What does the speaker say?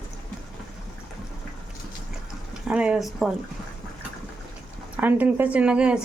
అలా వేసుకోవాలి. అంటే ఇంకా చిన్నగా.